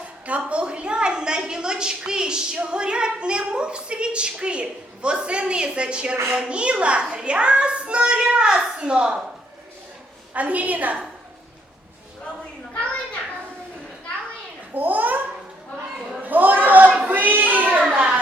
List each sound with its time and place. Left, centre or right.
0.0 s a woman's voice: right
10.3 s a woman's voice: right
14.7 s a child's voice: right
16.2 s a sound: right